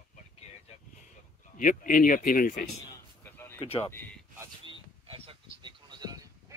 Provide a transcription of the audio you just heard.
Yep, and you got paint on your face. Good job.